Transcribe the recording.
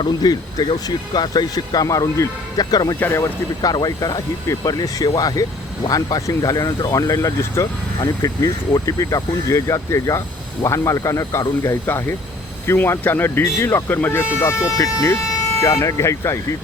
काढून देईल, त्याच्यावर शिक्का, सही शिक्का मारून देईल, त्या कर्मचाऱ्यावरती बी कारवाई करा. ही पेपरलेस सेवा आहे. वाहन पासिंग झाल्यानंतर ऑनलाईनला दिसतं आणि फिटनेस OTP टाकून जे ज्या त्याच्या वाहन मालकानं काढून घ्यायचं आहे किंवा त्यानं DG लॉकरमध्ये सुद्धा तो फिटनेस त्यानं घ्यायचा आहे. ही.